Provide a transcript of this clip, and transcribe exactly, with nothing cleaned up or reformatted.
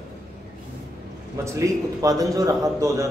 मछली उत्पादन जो रहा दो हज़ार।